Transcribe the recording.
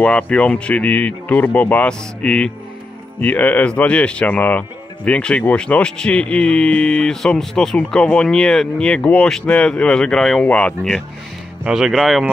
Łapią, czyli Turbo Bass i ES20 na większej głośności i są stosunkowo nie głośne, tyle że grają ładnie. A że grają, no.